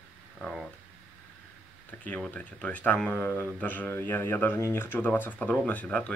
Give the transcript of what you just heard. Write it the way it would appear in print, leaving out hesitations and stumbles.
Вот. Такие вот эти. То есть там даже я даже не хочу вдаваться в подробности, да, то